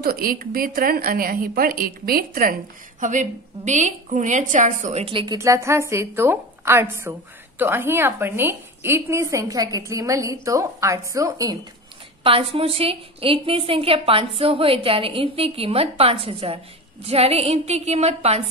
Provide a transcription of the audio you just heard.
તો 1, 2, 3 અને અહીં પણ 1, 2, 3. હવે 2 ગુણ્યા 400 એટલે કેટલા થશે? તો 800. તો અહીં આપણને ઈંટની સંખ્યા કેટલી મળી? તો 800 ઈંટ. પાંચમું છે, ઈંટની સંખ્યા 500 હોય ત્યારે ઈંટની કિંમત 5000. જ્યારે ઈંટની કિંમત 500